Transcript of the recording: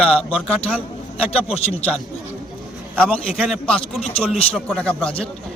বরকাঠাল, একটা পশ্চিম চাঁদপুর, এবং এখানে 5 কোটি 40 লক্ষ টাকা বাজেট।